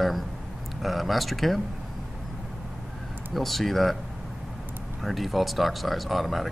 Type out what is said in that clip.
Our Mastercam, you'll see that our default stock size automatically.